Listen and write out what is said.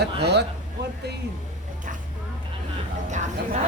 เพิร์ด กวนตีน